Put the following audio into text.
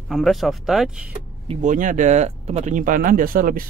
Armrest soft touch, di bawahnya ada tempat penyimpanan, dasar lebih.